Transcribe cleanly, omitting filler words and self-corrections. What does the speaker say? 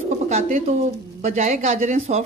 को पकाते तो बजाय गाजरें सॉफ्ट।